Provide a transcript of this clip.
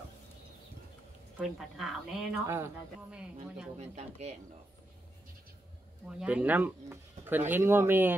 เพิ่นผัดหาวแน่เนาะ มันก็บ่แม่นตั้งแกล้งดอก เป็นนำ เพิ่นเห็นงัวแม่